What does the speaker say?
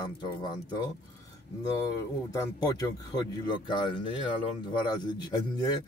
Tamto, wanto. No, tam pociąg chodzi lokalny, ale on dwa razy dziennie.